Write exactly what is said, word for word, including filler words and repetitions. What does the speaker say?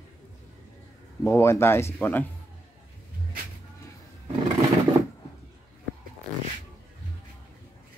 Bawa kan tayo si kon ay.